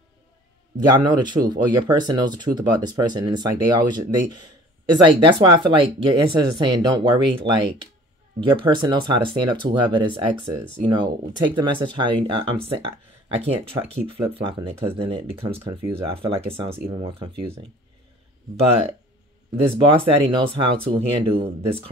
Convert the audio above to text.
Y'all know the truth, or your person knows the truth about this person. And it's like they always, it's like, that's why I feel like your ancestors are saying, don't worry. Like, your person knows how to stand up to whoever this ex is. You know, take the message how you, I'm saying, I can't try keep flip-flopping it because then it becomes confusing. I feel like it sounds even more confusing. But this boss daddy knows how to handle this.